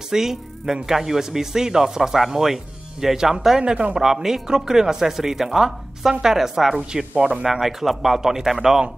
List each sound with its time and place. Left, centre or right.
0.1 s speech: centre
6.9 s speech: centre
7.4 s a man's voice: centre